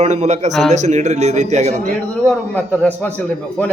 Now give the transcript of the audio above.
ಮೂಲಕ ಸಂದೇಶ ನೀಡ್ರಿ ಇಲ್ಲಿ ಈ ರೀತಿ ಆಗ್ಯದ ಅಂತ. ನೀಡಿದ್ರು ಅವ್ರು ಮತ್ತೆ ರೆಸ್ಪಾನ್ಸ್ ಇಲ್ಲ ರೀ ಫೋನ್.